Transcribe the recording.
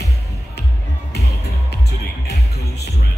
Welcome to the APCO Strand.